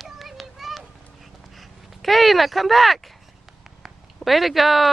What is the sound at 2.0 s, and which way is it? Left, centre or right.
Speech, centre.